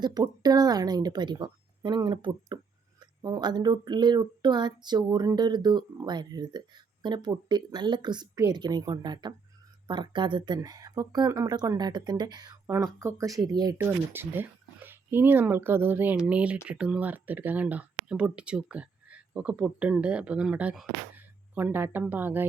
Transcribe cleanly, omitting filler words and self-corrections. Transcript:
അത് പൊട്ടണതാണ് അതിന്റെ പരിവം. അങ്ങനെ ഇങ്ങനെ പൊട്ടും. അതിന്റെ ഉള്ളിലൊട്ടും ആ ചോറിന്റെ ഒരു ഇത് വരരുത്. അങ്ങനെ പൊട്ടി നല്ല ക്രിസ്പി ആയിരിക്കണം ഈ കൊണ്ടാട്ടം, വറക്കാതെ തന്നെ. അപ്പോൾ ഒക്കെ നമ്മുടെ കൊണ്ടാട്ടത്തിന്റെ ഉണക്കമൊക്കെ ശരിയായിട്ട് വന്നിട്ടുണ്ട്. ഇനി നമ്മൾക്കതൊരു എണ്ണയിലിട്ടിട്ടൊന്ന് വറുത്തെടുക്കാം. കണ്ടോ, ഞാൻ പൊട്ടിച്ച് നോക്കുക, ഒക്കെ പൊട്ടുണ്ട്. അപ്പോൾ നമ്മുടെ കൊണ്ടാട്ടം പാകമായി.